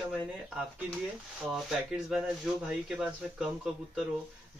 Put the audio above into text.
मैंने आपके लिए पैकेट्स बनाए, जो भाई के पास में कम कबूतर हो।